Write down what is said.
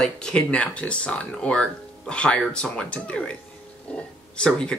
Like kidnapped his son or hired someone to do it so he could